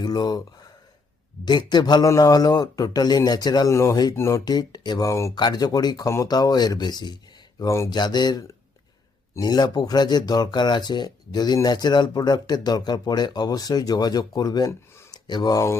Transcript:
এগুলো দেখতে ভালো না হলেও totally natural, no hit no tit এবং কার্যকরী ক্ষমতাও এর বেশি। এবং যাদের নীলা পোখরাজের দরকার আছে, যদি ন্যাচারাল প্রোডাক্টের দরকার পড়ে অবশ্যই যোগাযোগ করবেন। এবং